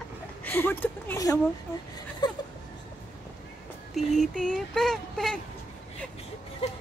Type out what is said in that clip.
Putang ina mo. Titi Pepe.